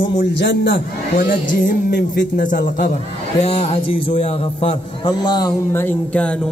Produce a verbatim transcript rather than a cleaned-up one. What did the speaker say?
الجنة ونجهم من فتنة القبر يا عزيز يا غفار. اللهم إن كانوا.